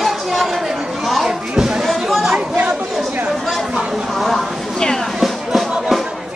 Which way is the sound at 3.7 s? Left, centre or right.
Centre.